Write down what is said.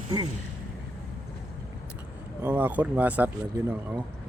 เพราะว่าคนว่าสัตว์แหละพี่น้องเอา